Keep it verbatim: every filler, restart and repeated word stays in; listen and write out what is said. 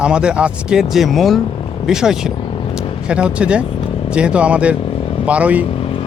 আমাদের আজকের যে মূল বিষয় ছিল সেটা হচ্ছে যে, যেহেতু আমাদের বারোই।